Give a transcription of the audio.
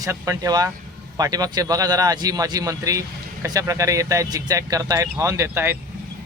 लक्षात पण ठेवा. पाठीमागचे बघा जरा, आजी माजी मंत्री कशा प्रकारे येत आहेत, झिगझॅग करतायत, हॉर्न देत आहेत.